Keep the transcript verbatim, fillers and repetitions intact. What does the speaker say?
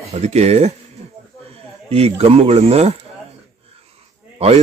ಅದಕ್ಕೆ ಈ ಗಮ್ಮುಗಳನ್ನು.